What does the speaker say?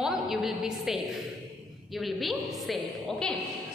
You will be safe. You will be safe. Okay.